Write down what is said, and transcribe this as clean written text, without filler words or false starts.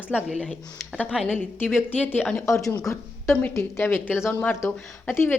लागलेले आहे. आता फायनली ती व्यक्ती येते आणि अर्जुन घट्ट मिठी त्या व्यक्तीला जाऊन मारतो आणि ती व्यक्ती.